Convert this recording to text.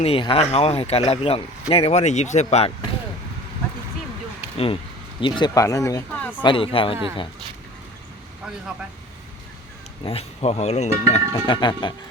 นี่หาเฮาให้กันแล้วพี่น้องยังแต่ว่าได้หยิบใส่ปาก มาติซิมอยู่ อืมหยิบใส่ปากนั่นไหมสวัสดีค่ะสวัสดีค่ะ เอากินข้าวไป นะพอหอลงรถมา